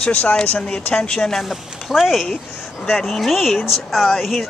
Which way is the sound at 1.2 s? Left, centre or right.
Centre.